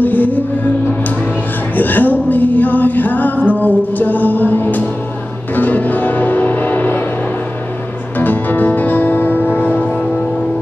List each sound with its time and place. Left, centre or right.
0.0 s music: left
1.8 s music: left
8.2 s music: left